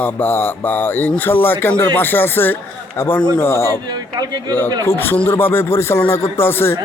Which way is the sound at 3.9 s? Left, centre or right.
Right.